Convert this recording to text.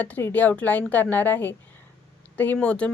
3D outline करणार आहे. तर ही मोजून.